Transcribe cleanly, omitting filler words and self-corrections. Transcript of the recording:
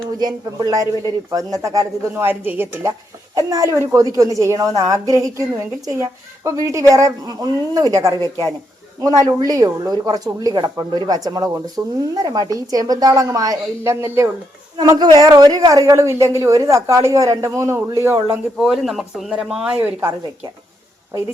New gen പെൺപിള്ളേർ വല്ലവരും ഇപ്പം ഇന്നത്തെ കാലത്ത് ഇതൊന്നും ആരും ചെയ്യത്തില്ല. എന്നാലും ഒരു കൊതിക്കൊന്ന് ചെയ്യണമെന്ന് ആഗ്രഹിക്കുന്നുവെങ്കിൽ ചെയ്യാം. ഇപ്പോൾ വീട്ടിൽ വേറെ ഒന്നുമില്ല കറി വെക്കാനും, മൂന്നാല് ഉള്ളിയേ ഉള്ളൂ, ഒരു കുറച്ച് ഉള്ളി കിടപ്പുണ്ട്, ഒരു പച്ചമുളകുണ്ട്. സുന്ദരമായിട്ട് ഈ ചേമ്പുന്താളങ്ങ് ഇല്ലെന്നല്ലേ ഉള്ളൂ. നമുക്ക് വേറെ ഒരു കറികളും ഇല്ലെങ്കിലും ഒരു തക്കാളിയോ 2-3 ഉള്ളിയോ ഉള്ളെങ്കിൽ പോലും നമുക്ക് സുന്ദരമായ ഒരു കറി വെക്കാം. അപ്പോൾ ഇത്.